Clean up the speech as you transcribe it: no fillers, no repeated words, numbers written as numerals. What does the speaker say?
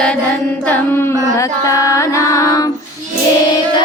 దంతం భక్తానాం. ఏక.